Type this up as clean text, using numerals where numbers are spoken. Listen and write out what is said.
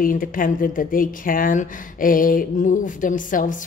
Independent, that they can move themselves.